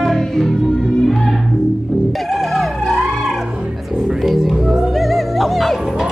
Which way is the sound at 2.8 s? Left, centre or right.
Centre.